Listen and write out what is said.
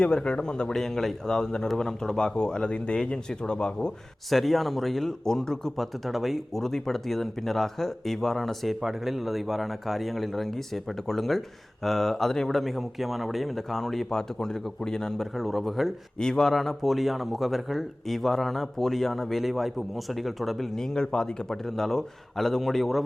உரியவர்களிடம் அந்த விடயங்களை, அதாவது இந்த நிறுவனம் தொடர்பாகவோ அல்லது இந்த ஏஜென்சி தொடர்பாகவோ சரியான முறையில் 1க்கு 10 தடவை உறுதிப்படுத்தியதன் பின்னராக இவ்வாறான செயற்பாடுகளில் அல்லது இவ்வாறான காரியங்களில் இறங்கி செயற்பட்டுக் கொள்ளுங்கள். அதனை விட மிக முக்கியமான விடயம், இந்த காணொலியை பார்த்து கொண்டிருக்கக்கூடிய நண்பர்கள், உறவுகள், இவ்வாறான போலியான முகவர்கள், இவ்வாறான போலியான வேலைவாய்ப்பு மோசடிகள் தொடர்பில் நீங்கள் பாதிக்கப்பட்டிருந்தாலோ அல்லது உங்களுடைய உறவு